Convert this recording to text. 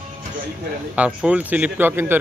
আর ফুল স্লিপটাও কিন্তু।